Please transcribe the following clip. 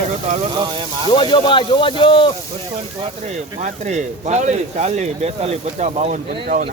જોવા જો ભાઈ, જોવા જો. 234, 35, 35, 40, 42, 50, 52, 55.